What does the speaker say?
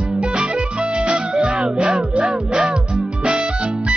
Love, love, love, love.